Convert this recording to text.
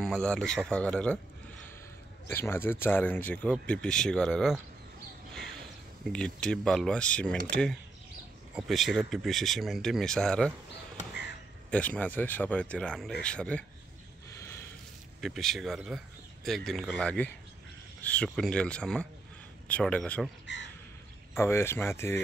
मजाले सफा गरेर यसमा चाहिँ 4 इन्चीको पिपिसी गरेर गिटी, बालुवा, सिमेन्टी, ओपिसी र पिपिसी सिमेन्टी मिसाएर यसमा चाहिँ सबैतिर हामीले यसरी पिपिसी गरेर एक दिनको लागि सुकुन्जेलसम्म छोडेको छौँ। अब यसमाथि।